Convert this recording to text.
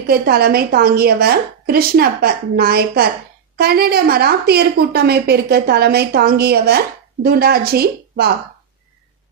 தலைமை தாங்கியவர் கிருஷ்ணப்ப நாயக்கர். கன்னட மராத்தியர் கூட்டமைப்பிற்கு தலைமை தாங்கியவர் துண்டாஜி வா.